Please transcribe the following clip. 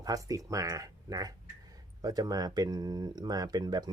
พลาสติกมานะ ก็จะมาเป็นแบบ